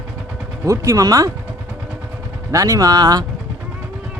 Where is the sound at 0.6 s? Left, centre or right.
Right.